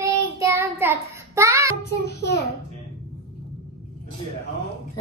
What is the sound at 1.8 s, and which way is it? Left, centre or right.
Child singing, left.